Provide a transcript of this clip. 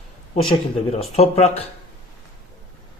Bu şekilde biraz toprak.